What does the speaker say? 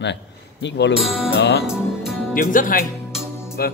Này, nhích volume đó, tiếng rất hay. Vâng.